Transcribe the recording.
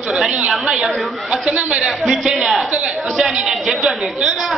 మరి ఈ అమ్మాయి ఎవరు? మా చిన్న అమ్మాయిరా. మీ చెల్లె? చెల్లె. వస్తే నేను జడ్డు అండి.